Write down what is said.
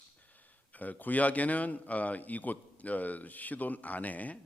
구약에는 이곳 시돈 안에